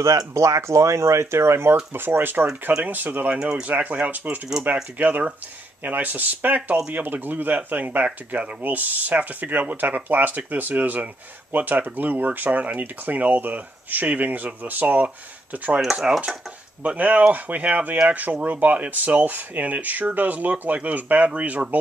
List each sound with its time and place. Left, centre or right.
0.0 s speech: right
2.0 s speech: right
2.8 s speech: right
3.3 s speech: centre
3.6 s speech: right
15.8 s speech: centre
16.1 s speech: centre